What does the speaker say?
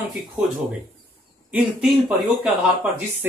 की खोज हो गई इन तीन प्रयोग के आधार पर, जिससे।